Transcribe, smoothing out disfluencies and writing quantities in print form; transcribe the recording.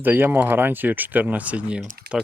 Даємо гарантію 14 днів. Так.